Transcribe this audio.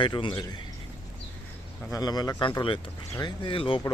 Height ఉంది ఇది. మెల్లమెల్ల control అవుతాం. ఇది లోపల.